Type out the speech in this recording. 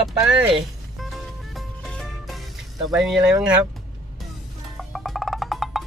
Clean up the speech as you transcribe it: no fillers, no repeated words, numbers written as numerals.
ต่อไปมีอะไรบ้างครับ